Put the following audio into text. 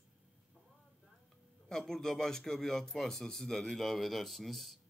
Ha, burada başka bir at varsa sizler de ilave edersiniz.